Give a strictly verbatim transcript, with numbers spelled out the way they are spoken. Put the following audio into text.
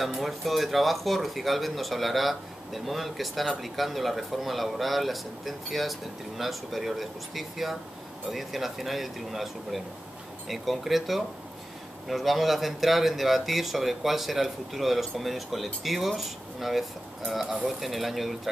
Almuerzo de trabajo, Ruiz y Gálvez nos hablará del modo en el que están aplicando la reforma laboral las sentencias del Tribunal Superior de Justicia, la Audiencia Nacional y el Tribunal Supremo. En concreto, nos vamos a centrar en debatir sobre cuál será el futuro de los convenios colectivos una vez agoten el año de ultra.